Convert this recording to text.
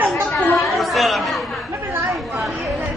เสื้อเรา ไม่เป็นไร